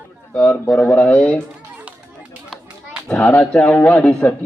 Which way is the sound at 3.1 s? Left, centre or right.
Centre.